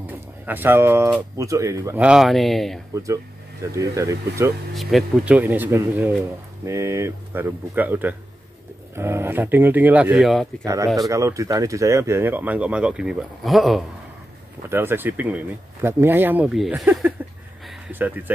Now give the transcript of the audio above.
Asal pucuk ya ini, Pak. Wah, ini pucuk. Jadi dari pucuk. Split pucuk ini, split pucuk. Ini baru buka udah. Ada tinggal-tinggal lagi ya, 3 Karakter kalau ditani di saya biasanya kok mangkok-mangkok gini, Pak. Oh. Padahal seksi pink loh ini. Buat mie ayam piye? Bisa dicek.